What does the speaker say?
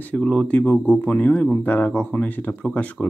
সেগুলো অতীব গোপনীয় এবং তারা কখনোই সেটা প্রকাশ করবে।